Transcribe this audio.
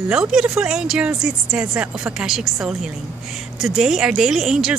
Hello, beautiful angels, it's Tezza of Akashic Soul Healing. Today, our daily angel